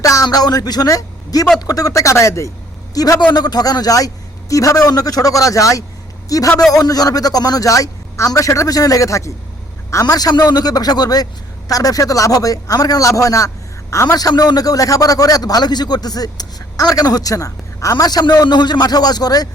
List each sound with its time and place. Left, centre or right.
0.0 s speech: left
2.9 s a man's voice: left
3.2 s a man's voice: left
14.2 s a man's voice: left